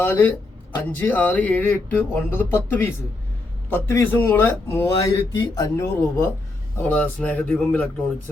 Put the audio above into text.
4, 5, 6, 7, 8, 9, 10 piece. 10 പീസും കൂടെ 3500 രൂപ നമ്മളെ സ്നേഹദീപം ഇലക്ട്രോണിക്സ്.